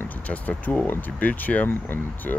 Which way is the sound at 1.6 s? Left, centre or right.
Left.